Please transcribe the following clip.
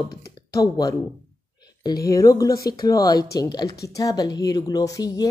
طوروا ال hieroglyphic writing، الكتابة الهيروغليفية.